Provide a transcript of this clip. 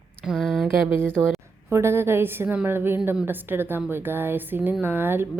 Cabbage തോരൻ. ഫുഡൊക്കെ കഴിച്ച് നമ്മൾ വീണ്ടും റെസ്റ്റ് എടുക്കാൻ പോയി ഗായ്സ്. ഇനി 4.